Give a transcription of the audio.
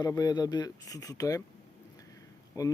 Arabaya da bir su tutayım.